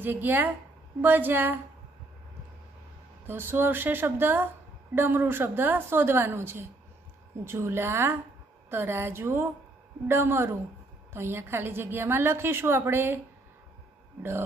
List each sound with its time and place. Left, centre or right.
0.0 s a woman's voice: right
3.3 s a woman's voice: right